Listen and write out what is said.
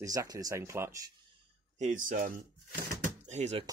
Exactly the same clutch. Here's a